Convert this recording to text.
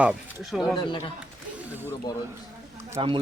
পুরো বড়।